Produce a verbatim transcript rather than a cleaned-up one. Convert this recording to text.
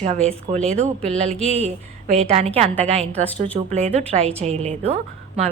వేసుకోలేదు. పిల్లలకి వేయటానికి అంతగా ఇంట్రెస్ట్ చూపలేదు, ట్రై చేయలేదు. మా.